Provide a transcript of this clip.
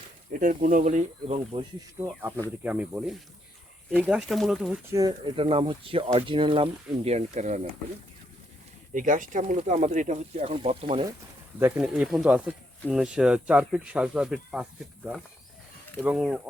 এটার গুণাবলী এবং বৈশিষ্ট্য আপনাদেরকে আমি বলি। এই গাছটা মূলত হচ্ছে, এটার নাম হচ্ছে অরিজিনাল নাম ইন্ডিয়ান কেরালা নারকেল। এই গাছটা মূলত আমাদের এটা হচ্ছে এখন বর্তমানে দেখেন এই পর্যন্ত আছে 4 fit, 4.5 fit, 5 fit গাছ এবং।